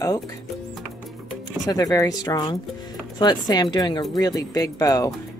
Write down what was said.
oak, so they're very strong. So let's say I'm doing a really big bow.